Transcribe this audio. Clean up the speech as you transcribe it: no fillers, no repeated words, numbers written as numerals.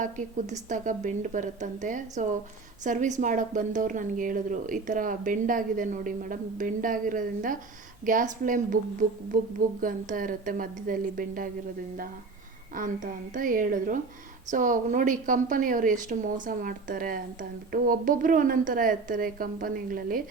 ಹಾಕಿ ಕುದಿಸಿದಾಗ bend ಬರುತ್ತಂತೆ. So service ಮಾಡೋಕೆ ಬಂದವ್ರು ನನಗೆ ಹೇಳಿದ್ರು, ಈ ಥರ ಬೆಂಡಾಗಿದೆ ನೋಡಿ ಮೇಡಮ್, ಬೆಂಡಾಗಿರೋದ್ರಿಂದ ಗ್ಯಾಸ್ ಫ್ಲೇಮ್ ಬುಗ್ ಬುಗ್ ಬುಗ್ ಬುಗ್ ಅಂತ ಇರುತ್ತೆ ಮಧ್ಯದಲ್ಲಿ ಬೆಂಡಾಗಿರೋದ್ರಿಂದ ಅಂತ ಅಂತ ಹೇಳಿದ್ರು. ಸೊ ನೋಡಿ, ಕಂಪನಿಯವರು ಎಷ್ಟು ಮೋಸ ಮಾಡ್ತಾರೆ ಅಂತ ಅಂದ್ಬಿಟ್ಟು. ಒಬ್ಬೊಬ್ಬರು ಒಂದೊಂದು ಥರ ಇರ್ತಾರೆ ಕಂಪನಿಗಳಲ್ಲಿ.